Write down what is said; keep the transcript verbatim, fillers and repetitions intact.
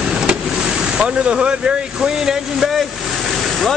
Under the hood, very clean engine bay.